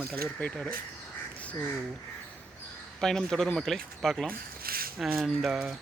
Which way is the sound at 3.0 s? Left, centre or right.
Centre.